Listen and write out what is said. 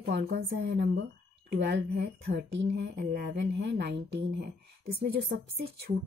कौन कौन सा है नंबर? 12 है, 13 है, 11 है, 19 है। तो इसमें जो सबसे छोटा